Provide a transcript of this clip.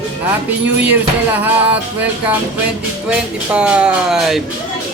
Happy New Year sa lahat! Welcome 2025!